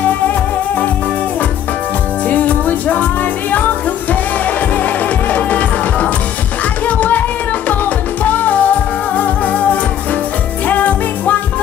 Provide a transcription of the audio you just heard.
To a joy beyond compare. I can't wait a moment more. Tell me quando.